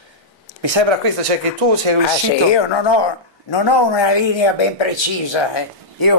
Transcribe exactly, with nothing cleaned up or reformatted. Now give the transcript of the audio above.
Mi sembra questo, cioè che tu sei riuscito... Ah, sì, io non ho, non ho una linea ben precisa, eh. Io